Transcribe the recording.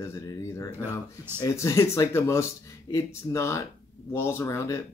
Visited either. No. It's like the most. It's not walls around it.